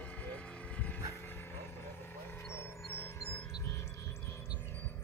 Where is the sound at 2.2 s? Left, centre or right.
Left.